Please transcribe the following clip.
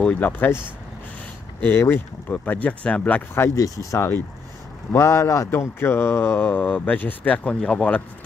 De la presse. Et oui, on peut pas dire que c'est un Black Friday si ça arrive. Voilà, donc j'espère qu'on ira voir la petite.